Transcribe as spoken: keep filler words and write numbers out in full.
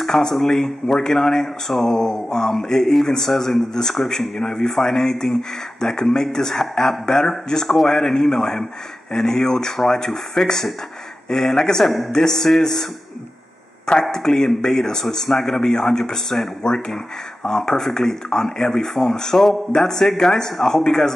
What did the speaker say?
Constantly working on it. So um, it even says in the description, you know, if you find anything that can make this app better, just go ahead and email him and he'll try to fix it. And like I said, this is practically in beta, so it's not gonna be a hundred percent working, uh, perfectly on every phone. So that's it, guys. I hope you guys